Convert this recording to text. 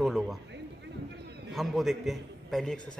Role होगा। हम वो देखते हैं। पहली एक्सरसाइज।